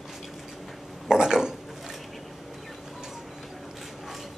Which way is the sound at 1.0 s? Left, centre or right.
Centre.